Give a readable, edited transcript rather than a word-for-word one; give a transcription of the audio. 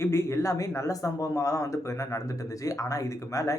இப்படி எல்லாமே நல்ல சம்பவமா தான் வந்து பார்த்தீங்கன்னா நடந்துட்டு இருந்துச்சு. ஆனா இதுக்கு மேல